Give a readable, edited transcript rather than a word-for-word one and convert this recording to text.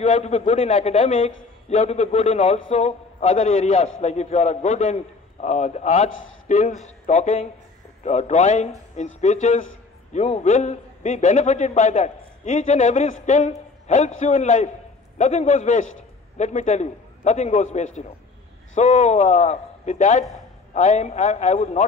You have to be good in academics, you have to be good in also other areas. Like if you are good in arts, skills, talking, drawing, in speeches, you will be benefited by that. Each and every skill helps you in life. Nothing goes waste. Let me tell you, nothing goes waste. So with that, I would not.